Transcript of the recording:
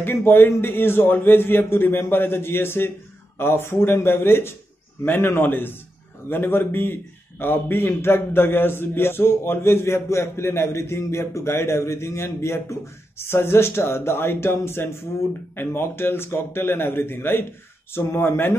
Second point is always we have to remember as a GSA, food and beverage menu knowledge. Whenever we interact the guests, so always we have to explain everything, we have to guide everything, and we have to suggest the items and food and mocktails, cocktail and everything, right? So menu